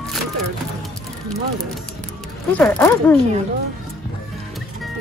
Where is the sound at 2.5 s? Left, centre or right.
Centre.